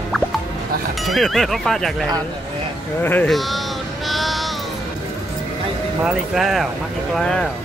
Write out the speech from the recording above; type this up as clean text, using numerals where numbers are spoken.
เขาฟาดอย่างแรงเลยเฮ้ย มาอีกแล้วมาอีกแล้ว